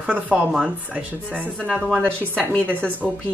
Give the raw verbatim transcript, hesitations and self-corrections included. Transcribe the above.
For the fall months, I should say. This is another one that she sent me. This is O P.